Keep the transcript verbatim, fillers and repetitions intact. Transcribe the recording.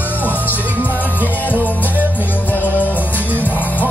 Take my hand, oh, let me love you.